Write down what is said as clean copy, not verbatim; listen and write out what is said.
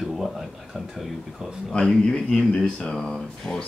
To what I can't tell you because Are you giving him this?